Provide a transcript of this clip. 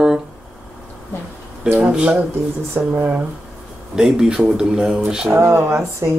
No. I love Desus and Mero. They beefing with them now and shit. Oh, I see.